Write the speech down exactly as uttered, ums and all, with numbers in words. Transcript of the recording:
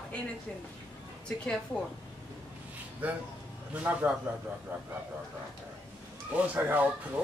Anything to care for. Then, Nana, bra bra bra bra bra bra bra bra. Wɔn sɛ yɛ ɔpere.